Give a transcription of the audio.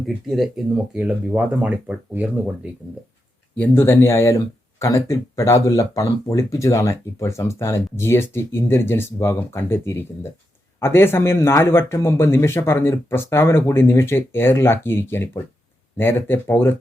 കിട്ടിയത് എന്നുമൊക്കെയുള്ള വിവാദമാണിപ്പോൾ ഉയർന്നുകൊണ്ടിരിക്കുന്നത്. എന്തുതന്നെയായാലും കണക്കിൽപ്പെടാതുള്ള പണം ഒളിപ്പിച്ചതാണ് ഇപ്പോൾ സംസ്ഥാന GST intelligence വിഭാഗം കണ്ടെത്തിയിരിക്കുന്നത്. അതേസമയം 4 വർഷം മുമ്പ് നിമിഷ പറഞ്ഞൊരു പ്രസ്താവന കൂടി നിമിഷ എയറിലാക്കിയിരിക്കുകയാണിപ്പോൾ. നേരത്തെ.